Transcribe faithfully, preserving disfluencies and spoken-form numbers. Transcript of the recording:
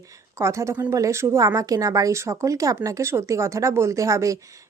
কথা তখন বলে, শুধু আমাকে না, বাড়ির সকলকে আপনাকে সত্যি কথাটা বলতে হবে।